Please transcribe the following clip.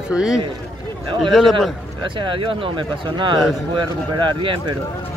No, gracias a Dios no me pasó nada, pude recuperar bien, pero.